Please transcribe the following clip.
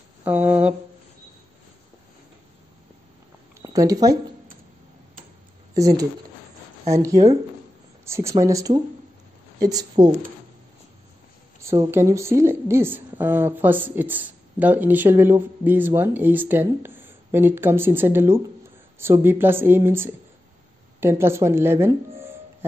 25, isn't it? And here 6 minus 2, it's 4. So can you see like this? First it's the initial value of b is 1, a is 10. When it comes inside the loop, so b plus a means 10 plus 1, 11.